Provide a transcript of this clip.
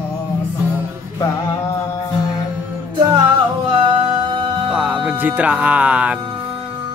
Wah, pencitraan.